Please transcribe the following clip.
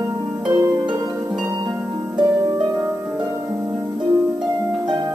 (no speech)